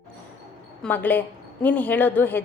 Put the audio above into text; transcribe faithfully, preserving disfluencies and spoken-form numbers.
ಮಗಳೇ, ನೀನು ಹೇಳೋದು.